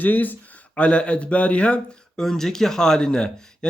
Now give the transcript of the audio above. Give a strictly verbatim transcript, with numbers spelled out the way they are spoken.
Ala edbariha, önceki haline.